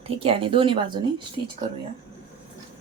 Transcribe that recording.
ठीक आहे, आणि दोन्ही बाजूनी स्टिच करूया.